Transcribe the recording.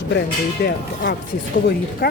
Бренду йде в акції сковорідка.